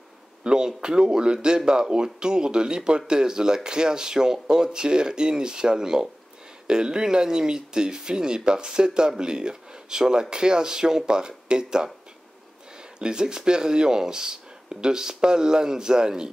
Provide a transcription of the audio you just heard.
L'on clôt le débat autour de l'hypothèse de la création entière initialement, et l'unanimité finit par s'établir sur la création par étapes. Les expériences de Spallanzani